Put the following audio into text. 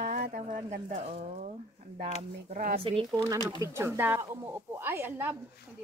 Tama, ang ganda oh. Ang dami, grabe. Sige, kunan ng picture. Ang dami umuupo. Ay, I love. Hindi.